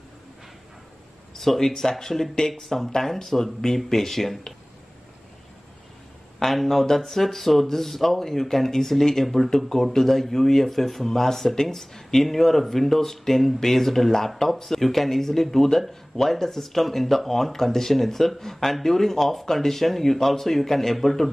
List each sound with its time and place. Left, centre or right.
1.3 s speech: centre
6.4 s speech: centre